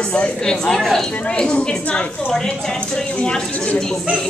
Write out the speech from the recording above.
It's Key Bridge. It's not Florida. It's actually in Washington, D.C.